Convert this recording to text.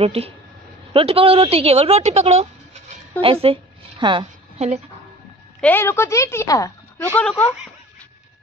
रोटी रोटी पकड़ो, रोटी केवल रोटी पकड़ो ऐसे। हाँ हेले, ए रुको जी टिया, रुको रुको।